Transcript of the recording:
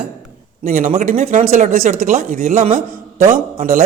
நீங்கள் நம்மக்கிட்டையுமே financial advice எடுத்துக்கலாம். இது இல்லாமல் டேர்ம் அண்ட்